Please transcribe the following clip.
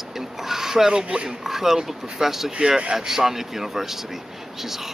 Incredible, incredible professor here at Sahmyook University. She's